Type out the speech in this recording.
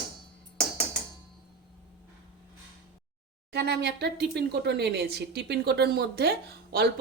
এখানে আমি একটা টিফিন কোটো নিয়ে নিয়েছি। টিফিন কোটোর মধ্যে অল্প